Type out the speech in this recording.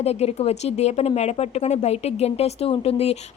దగ్గరికి వచ్చి దీపని మెడపట్టుకొని బయటికి గెంటేస్తూ ఉంటుంది.